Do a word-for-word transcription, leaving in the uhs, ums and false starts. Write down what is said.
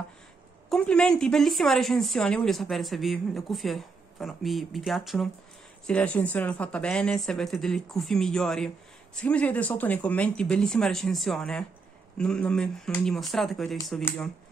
Complimenti, bellissima recensione. Io voglio sapere se vi, le cuffie, no, vi, vi piacciono, se la recensione l'ho fatta bene, se avete delle cuffie migliori. Se mi scrivete sotto nei commenti "bellissima recensione", non, non, mi, non mi dimostrate che avete visto il video.